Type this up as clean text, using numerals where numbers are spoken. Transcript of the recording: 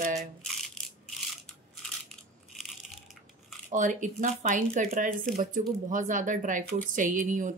है और इतना फाइन कट रहा है जैसे बच्चों को बहुत ज़्यादा ड्राई फ्रूट्स चाहिए नहीं होते।